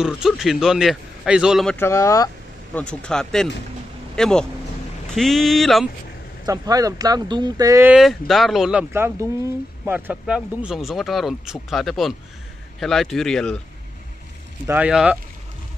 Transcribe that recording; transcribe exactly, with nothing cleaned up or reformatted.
Chur chur thin dawn nia. Aizawl lam atanga rawn chhuk thla ten emaw khi lam Champhai lam tlang dung te, Darlawn lam tlang dung, Hmarchhak tlang dung zawng zawng atanga rawn chhuk thla te pawn helai Tuirial daia.